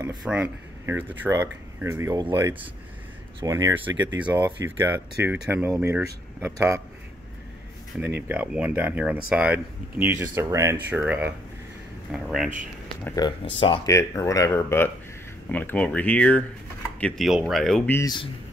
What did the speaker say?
On the front, here's the truck, here's the old lights. There's one here, so to get these off, you've got two 10 millimeters up top, and then you've got one down here on the side. You can use just a wrench or a, not a wrench, like a socket or whatever, but I'm gonna come over here, get the old Ryobis.